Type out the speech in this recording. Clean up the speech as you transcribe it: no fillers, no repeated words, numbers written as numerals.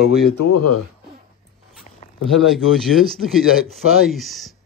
We adore her. And hello, gorgeous. Look at that face.